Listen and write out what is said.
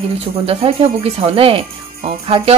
조금 더 살펴보기 전에 가격.